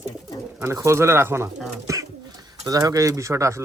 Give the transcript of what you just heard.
মানে খোঁজ হলে রাখো না। তো যাই হোক, এই বিষয়টা আসলে।